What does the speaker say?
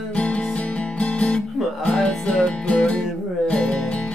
My eyes are burning red.